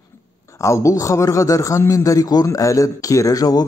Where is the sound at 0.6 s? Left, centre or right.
Left.